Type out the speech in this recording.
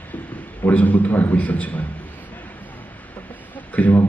오래전부터 알고 있었지만 그녀와.